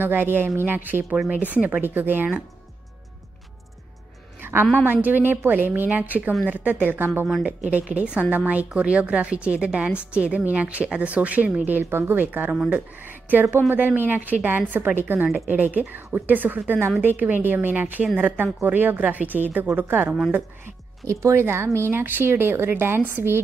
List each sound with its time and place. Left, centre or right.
0.0 s speech: right
4.4 s a sound: right
4.8 s a woman's voice: right
7.9 s a woman's voice: right
11.8 s a woman's voice: right
21.1 s speech: right